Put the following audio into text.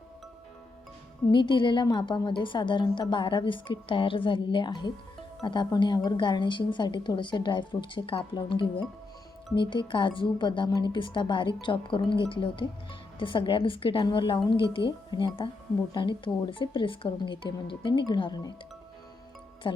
मी दिलेल्या मापामध्ये साधारणतः 12 बिस्किट तयार झालेले आहेत. आता आपण यावर गार्निशिंगसाठी थोडेसे ड्रायफ्रूटचे काप लावून घेऊयात. मी ते काजू, बदाम आणि पिस्ता बारीक चॉप करून घेतले होते, ते सगळ्या बिस्किटांवर लावून घेते आणि आता बोटाने थोडेसे प्रेस करून घेते, म्हणजे ते निघणार नाहीत. चला.